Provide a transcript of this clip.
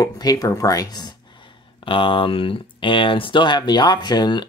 paper price. And still have the option